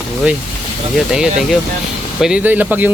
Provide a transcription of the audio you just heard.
Uy, thank you, thank you, thank you. Pwede dito ilapag yung